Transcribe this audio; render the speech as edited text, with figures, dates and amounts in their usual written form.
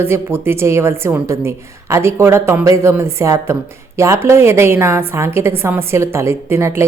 పూర్తి చేయవలసి ఉంటుంది. అది కూడా 99%. యాప్లో ఏదైనా సాంకేతిక సమస్యలు తలెత్తినట్లయితే.